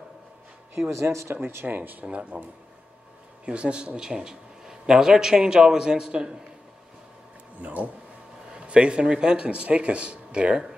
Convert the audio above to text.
He was instantly changed in that moment. He was instantly changed. Now, is our change always instant? No. Faith and repentance take us there.